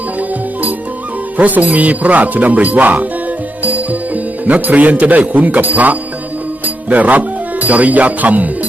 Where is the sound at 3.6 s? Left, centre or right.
Right.